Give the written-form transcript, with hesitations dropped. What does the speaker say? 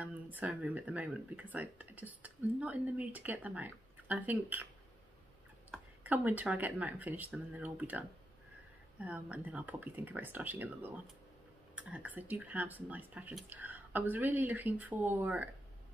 sewing room at the moment because I'm not in the mood to get them out. I think come winter I'll get them out and finish them and then it'll be done. And then I'll probably think about starting another one because I do have some nice patterns. I was really looking for